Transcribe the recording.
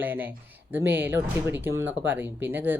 ഇത് മേലെ ഒട്ടി പിടിക്കും എന്നൊക്കെ പറയും. പിന്നെ.